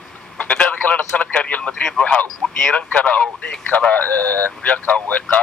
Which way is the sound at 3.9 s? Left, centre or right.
Left.